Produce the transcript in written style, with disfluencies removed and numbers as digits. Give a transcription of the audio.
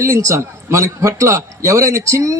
చెల్లించాలి. మన పట్ల ఎవరైనా చిన్న